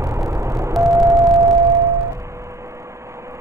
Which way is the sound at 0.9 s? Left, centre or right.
Right.